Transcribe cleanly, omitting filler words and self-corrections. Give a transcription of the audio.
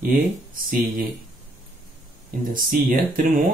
ACA. இந்த சியை திரும்பவும்.